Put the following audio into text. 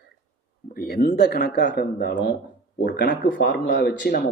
எந்த கணக்காக இருந்தாலும் ஒரு கணக்கு ஃபார்முலா வச்சு நம்ம.